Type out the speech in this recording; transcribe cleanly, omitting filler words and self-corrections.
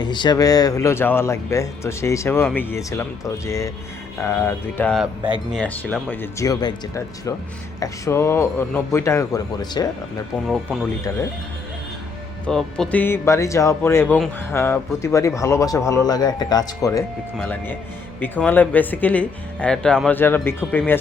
হিসাবে হলেও যাওয়া লাগবে, তো সেই হিসাবেও আমি গিয়েছিলাম। তো যে দুইটা ব্যাগ নিয়ে আসছিলাম, ওই যে জিও ব্যাগ যেটা ছিল 190 টাকা করে পড়েছে আপনার 15 লিটারের। তো প্রতিবারই যাওয়ার পরে এবং প্রতিবারই ভালোবাসা ভালো লাগা একটা কাজ করে বৃক্ষমেলা নিয়ে। বৃক্ষমেলা বেসিক্যালি একটা আমার যারা বৃক্ষপ্রেমী।